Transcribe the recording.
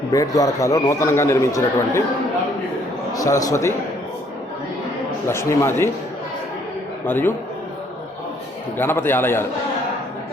Bait ద్వారకాలో నూతనంగా నిర్మించినటువంటి సరస్వతి, లక్ష్మీమాజీ మరియు గణపతి ఆలయాలు.